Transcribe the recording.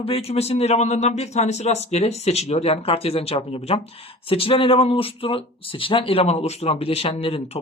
B kümesinin elemanlarından bir tanesi rastgele seçiliyor. Yani kartezyen çarpım yapacağım. Seçilen eleman oluşturan bileşenlerin